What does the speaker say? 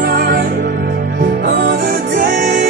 All the days.